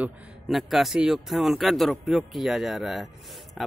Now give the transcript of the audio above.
नक्काशी युक्त हैं उनका दुरुपयोग किया जा रहा है।